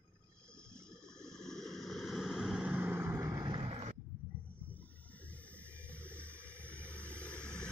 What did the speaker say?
(no speech)